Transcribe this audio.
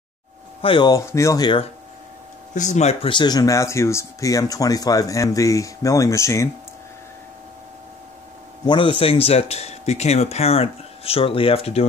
Hi all, Neil here. This is my Precision Matthews PM25MV milling machine. One of the things that became apparent shortly after doing